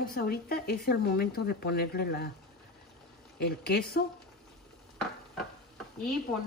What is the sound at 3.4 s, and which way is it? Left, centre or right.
Speech, left.